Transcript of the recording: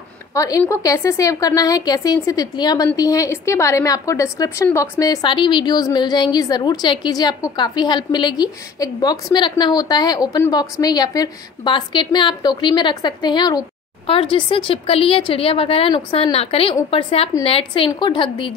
और इनको कैसे सेव करना है, कैसे इनसे तितलियां बनती हैं, इसके बारे में आपको डिस्क्रिप्शन बॉक्स में सारी वीडियोस मिल जाएंगी, ज़रूर चेक कीजिए, आपको काफ़ी हेल्प मिलेगी। एक बॉक्स में रखना होता है, ओपन बॉक्स में या फिर बास्केट में, आप टोकरी में रख सकते हैं। और जिससे छिपकली या चिड़िया वगैरह नुकसान ना करें, ऊपर से आप नेट से इनको ढक दीजिए।